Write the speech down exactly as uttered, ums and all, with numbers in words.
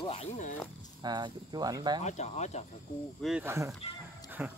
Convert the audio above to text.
Chú ảnh này. À, chú, chú ảnh bán. Á chả á chả phải cu ghê thật.